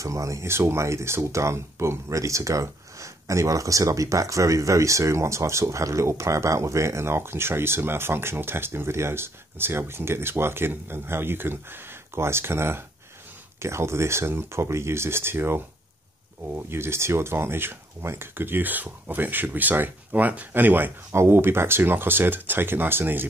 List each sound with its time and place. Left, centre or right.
0.0 s speech: right
0.5 s speech: right